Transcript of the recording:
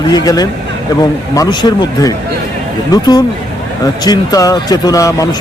চালিয়ে গেলেন এবং মানুষের মধ্যে নতুন চিন্তা চেতনা, মানুষ।